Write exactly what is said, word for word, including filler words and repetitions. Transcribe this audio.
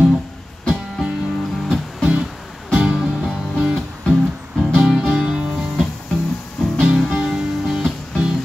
(no speech)